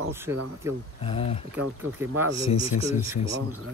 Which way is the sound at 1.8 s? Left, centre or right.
Centre.